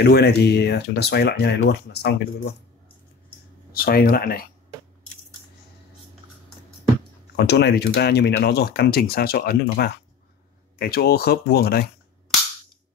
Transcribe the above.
Cái đuôi này thì chúng ta xoay lại như này luôn là xong cái đuôi luôn. Xoay nó lại này. Còn chỗ này thì chúng ta như mình đã nói rồi, căn chỉnh sao cho ấn được nó vào cái chỗ khớp vuông ở đây.